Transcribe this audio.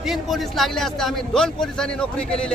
तीन पोलीस लागले असते, आम्ही दोन पोलिसांनी नोकरी केलेली.